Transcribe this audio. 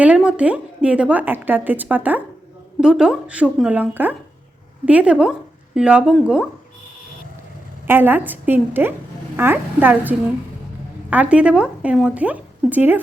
তেলের মধ্যে দিয়ে দেবো একটা তেজপাতা, দুটো শুকনো লঙ্কা, দিয়ে দেব লবঙ্গ, এলাচ 3টে আর দারুচিনি, আর দিয়ে দেবো এর মধ্যে জিরে।